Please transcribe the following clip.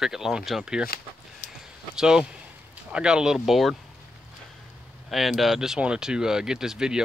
Cricket Longjump here. So I got a little bored and just wanted to get this video